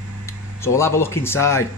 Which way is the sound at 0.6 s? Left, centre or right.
Centre.